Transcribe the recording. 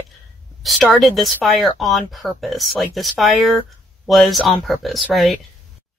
Started this fire on purpose. Like, this fire was on purpose, right?